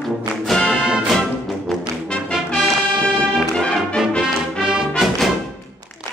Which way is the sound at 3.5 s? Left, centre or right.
Centre.